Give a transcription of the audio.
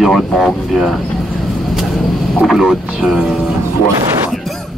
Hier heute Morgen der Co-Pilot Juan.